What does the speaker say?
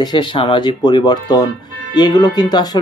দেশের সামাজিক পরিবর্তন, এগুলো কিন্তু আসলে।